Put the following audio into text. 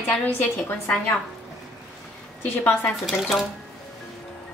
加入一些铁棍山药，继续爆30分钟。